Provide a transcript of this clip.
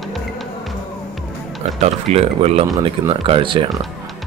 ടർഫിൽ വെള്ളം നനയ്ക്കുന്ന കാഴ്ചയാണ്.